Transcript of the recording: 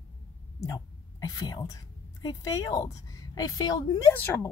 No, I failed. I failed. I failed miserably.